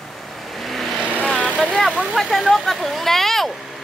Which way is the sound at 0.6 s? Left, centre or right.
Centre.